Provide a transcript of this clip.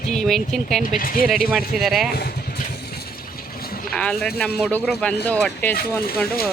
ಮೆಣಸಿನ್ಕಾಯಿನ ಬಜ್ಜಿ ರೆಡಿ ಮಾಡ್ತಿದ್ದಾರೆ. ಆಲ್ರೆಡಿ ನಮ್ಮ ಹುಡುಗರು ಬಂದು ಹೊಟ್ಟೆ ಹಸಿವು ಅಂದ್ಕೊಂಡು.